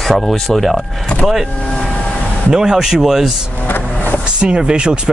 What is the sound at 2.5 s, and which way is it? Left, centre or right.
Speech, centre.